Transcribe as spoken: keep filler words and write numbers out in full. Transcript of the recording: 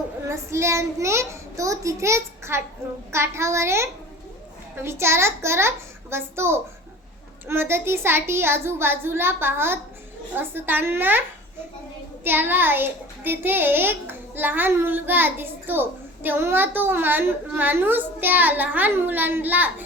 नसल्याने तो तिथेच खाट काठावर विचार करत बसतो. मदतीसाठी आजूबाजूला पाहत असताना त्याला तेथे एक लहान मुलगा दिसतो. तेव्हा तो मान माणूस त्या लहान मुलाला.